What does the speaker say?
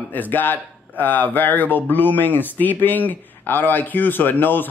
It's got variable blooming and steeping, AutoIQ, so it knows